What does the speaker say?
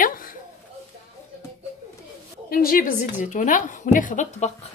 نجيب الزيت زيتونه وناخذ الطبق.